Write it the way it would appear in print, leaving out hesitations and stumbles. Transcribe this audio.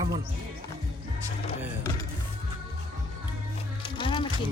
มอน เออ มากิน